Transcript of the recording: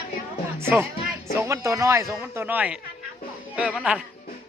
ส่งมันตัวน้อย ส่งมันตัวน้อย เออ มันอัด